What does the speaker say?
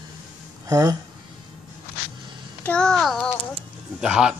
Huh? Dog. The hot